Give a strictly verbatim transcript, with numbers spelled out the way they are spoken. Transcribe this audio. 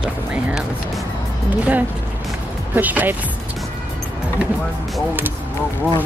Stuff in my hands. In you go. Push, babes. One always wrong one.